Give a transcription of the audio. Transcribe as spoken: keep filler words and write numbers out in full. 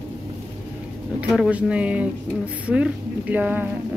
Творожный сыр для